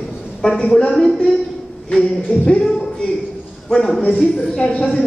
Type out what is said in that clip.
Particularmente, espero que, bueno, me siento, ya se